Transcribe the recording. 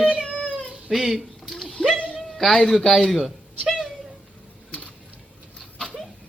కాయ ఇదిగో, కాయ ఇదిగో.